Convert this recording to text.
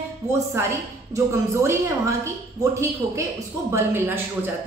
वो सारी जो कमजोरी है वहां की वो ठीक होके उसको बल मिलना शुरू हो जाती है।